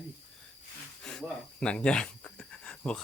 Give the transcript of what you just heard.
หนังยาง